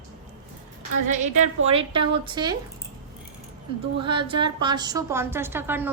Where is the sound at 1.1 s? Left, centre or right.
Centre.